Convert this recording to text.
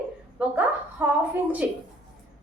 ఒక half inch.